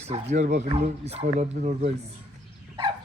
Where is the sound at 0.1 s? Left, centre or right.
Right.